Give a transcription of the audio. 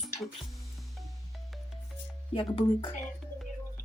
Тут. Як блик. Я не вижу.